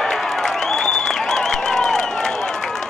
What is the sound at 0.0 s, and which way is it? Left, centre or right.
Applause, centre.